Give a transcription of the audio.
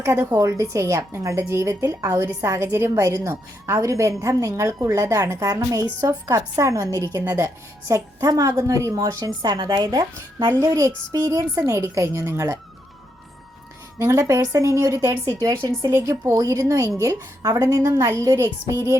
അത് ഹോൾഡ് ചെയ്യാം. നിങ്ങളുടെ ജീവിതത്തിൽ ആ ഒരു സാഹചര്യം വരുന്നു, ആ ഒരു ബന്ധം നിങ്ങൾക്കുള്ളതാണ്. കാരണം ace of cups ആണ് വന്നിരിക്കുന്നത്. ശക്തമാകുന്ന ഒരു ഇമോഷൻസ് ആണ്. അതായത് നല്ലൊരു എക്സ്പീരിയൻസ് നേടിക്കഴിഞ്ഞു നിങ്ങൾ. നിങ്ങളുടെ പേഴ്സൺ ഇനി ഒരു തേർഡ് സിറ്റുവേഷൻസിലേക്ക് പോയിരുന്നുവെങ്കിൽ അവിടെ നിന്നും നല്ലൊരു എക്സ്പീരിയൻസ്.